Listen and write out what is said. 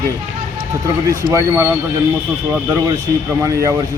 छत्रपती शिवाजी महाराजांचा जन्मोत्सव सोहळा दरवर्षीप्रमाणे यावर्षी.